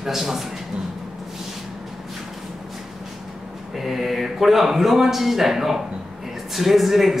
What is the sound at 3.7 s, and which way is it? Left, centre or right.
A man's voice, centre.